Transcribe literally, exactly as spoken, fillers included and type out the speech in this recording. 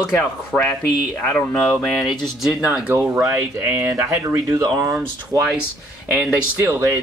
Look how crappy. I don't know, man. It just did not go right, and I had to redo the arms twice, and they still, they,